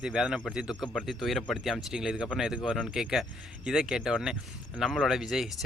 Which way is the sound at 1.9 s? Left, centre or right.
Centre.